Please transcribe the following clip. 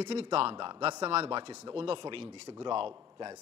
Zeytinlik Dağı'nda, Gazsemani Bahçesi'nde. Ondan sonra indi işte Graal.